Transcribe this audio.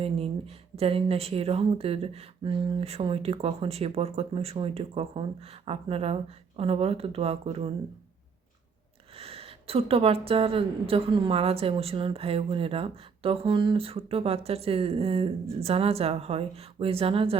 নিন। জানেন না সেই রহমতের সময়টি কখন, সেই বরকতময় সময়টি কখন। আপনারা অনবরত দোয়া করুন। ছোট্ট বাচ্চার যখন মারা যায় মুসলমান ভাই বোনেরা, তখন ছোট্ট বাচ্চার যে জানাজা হয়, ওই জানাজা।